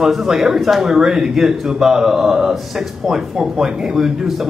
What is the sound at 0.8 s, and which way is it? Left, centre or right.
Speech, centre.